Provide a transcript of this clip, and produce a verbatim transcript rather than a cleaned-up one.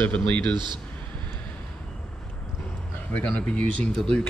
Seven litres. We're going to be using the Luke.